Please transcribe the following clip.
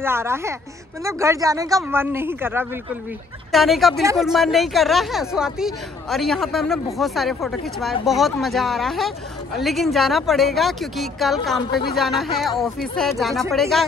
आ रहा है, मतलब घर जाने का मन नहीं कर रहा, बिल्कुल भी जाने का बिल्कुल मन नहीं कर रहा है स्वाति। और यहाँ पे हमने बहुत सारे फोटो खिंचवाए, बहुत मजा आ रहा है, लेकिन जाना पड़ेगा क्योंकि कल काम पे भी जाना है, ऑफिस है, जाना पड़ेगा।